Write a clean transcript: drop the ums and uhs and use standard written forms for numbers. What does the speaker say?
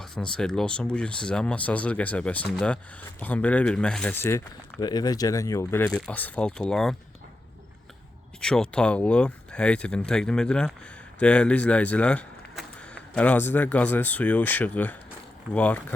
Vaxtınız xeyirli olsun. Bu gün sizə Masazır qəsəbəsində baxın belə bir məhəlləsi və evə gələn yol belə bir asfalt olan iki otaqlı həyət evini təqdim edirəm. Dəyərli izləyicilər, ərazidə qazı, suyu, işığı var.